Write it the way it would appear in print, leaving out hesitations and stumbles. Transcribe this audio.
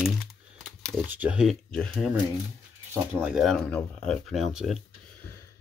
It's Jahmiri, something like that. I don't even know how to pronounce it.